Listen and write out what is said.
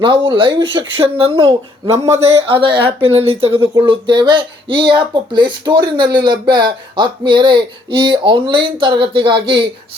ನಾವು ಲೈವ್ ಸೆಕ್ಷನ್ನನ್ನು ನಮ್ಮದೇ ಆದ ಆ್ಯಪಿನಲ್ಲಿ ತೆಗೆದುಕೊಳ್ಳುತ್ತೇವೆ. ಈ ಆ್ಯಪ್ ಪ್ಲೇಸ್ಟೋರಿನಲ್ಲಿ ಲಭ್ಯ. ಆತ್ಮೀಯರೇ, ಈ ಆನ್ಲೈನ್ ತರಗತಿಗಾಗಿ.